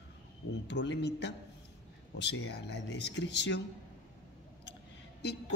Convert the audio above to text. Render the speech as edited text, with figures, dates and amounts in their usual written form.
Un problemita, o sea, la descripción. Y